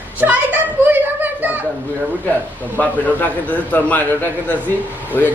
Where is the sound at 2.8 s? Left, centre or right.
Centre.